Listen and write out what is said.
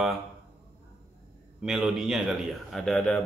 melodinya kali ya. Ada.